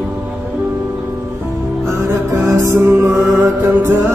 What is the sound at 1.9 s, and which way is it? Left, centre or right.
Music, right.